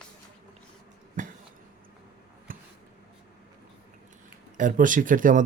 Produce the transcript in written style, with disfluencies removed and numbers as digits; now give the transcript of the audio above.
এরপর শিক্ষার্থী আমাদের।